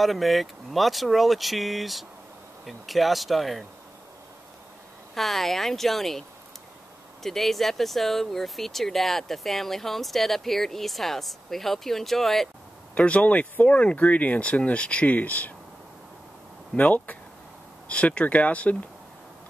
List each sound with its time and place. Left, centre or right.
0.0 s speech: centre
5.1 s speech: centre
7.2 s speech: centre
12.9 s speech: centre
16.7 s speech: left